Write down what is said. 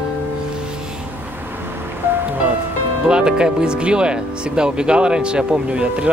Вот. Была такая боязгливая, всегда убегала раньше, я помню, я 3